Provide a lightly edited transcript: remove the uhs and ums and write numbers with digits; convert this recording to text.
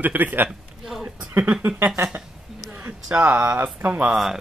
Do it again. No. Do it again. No. Joss, come on.